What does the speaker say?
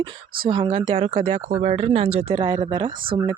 So ಹಂಗಂತ ಯಾರು ಕದಿಯಾಕೆ ಹೋಗಬೇಡ್ರಿ, ನನ್ನ ಜೊತೆ ರಾಯರ್ ಅದಾರ ಸುಮ್ಮನೆ.